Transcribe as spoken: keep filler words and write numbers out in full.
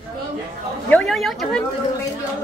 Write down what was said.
Vô vô vô chụp hình.